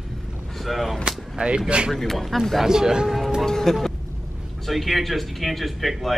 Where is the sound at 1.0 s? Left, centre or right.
Right.